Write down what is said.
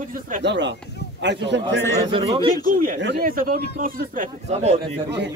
Ze strefy. Dobra. Ale to są Dziękuję! To nie jest zawodnik, proszę ze strefy. Zawodnik.